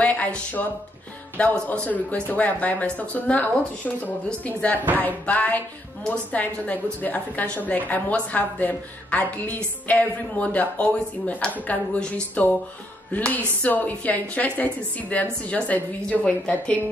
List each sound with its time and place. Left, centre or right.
0.0 s a woman's voice: centre